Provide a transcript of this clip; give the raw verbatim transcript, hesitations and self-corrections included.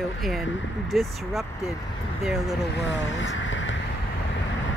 And disrupted their little world.